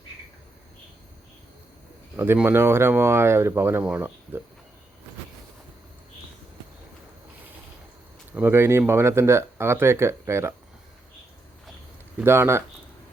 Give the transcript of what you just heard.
അതിമനോഹരമായ ഒരു ഭവനമാണ് ഇത്. നമുക്ക് ഇനിയും ഭവനത്തിന്റെ അകത്തേക്ക് കയറാം. ഇതാണ്.